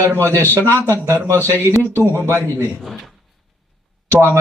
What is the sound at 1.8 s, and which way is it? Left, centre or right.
Speech, left.